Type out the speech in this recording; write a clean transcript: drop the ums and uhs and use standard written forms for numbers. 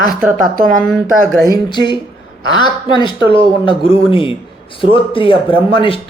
శాస్త్రతత్వమంతా గ్రహించి ఆత్మనిష్టలో ఉన్న గురువుని శ్రోత్రియ బ్రహ్మనిష్ట.